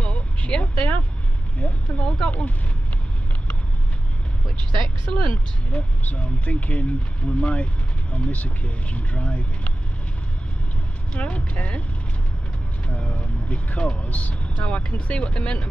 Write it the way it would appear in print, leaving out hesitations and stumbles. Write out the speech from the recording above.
Much. Yeah, they have. Yeah. They've all got one. Which is excellent. Yeah, so I'm thinking we might, on this occasion, drive in. Okay. Because... Oh, I can see what they meant.